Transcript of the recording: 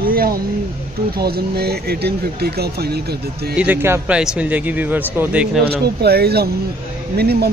ये हम 2000 में 1850 का फाइनल कर देते हैं। इधर क्या प्राइस मिल जाएगी व्यूअर्स को, देखने वालों को? प्राइस हम मिनिमम।